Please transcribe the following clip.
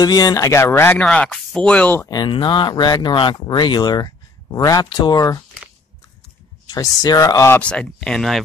Oblivion. I got Ragnarok foil and not Ragnarok regular. Raptor, Tricera Ops, and I